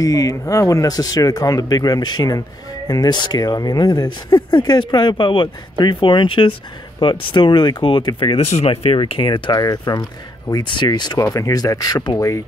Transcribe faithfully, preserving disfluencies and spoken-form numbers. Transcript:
I wouldn't necessarily call him the Big Red Machine in, in this scale. I mean, look at this. That guy's probably about, what, three, four inches? But still really cool looking figure. This is my favorite Kane attire from Elite Series twelve. And here's that Triple H.